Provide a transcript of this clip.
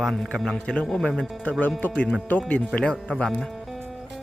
วันกำลังจะเริ่ม โอ้ มันเริ่มตกดิน มันตกดินไปแล้วตะวันนะ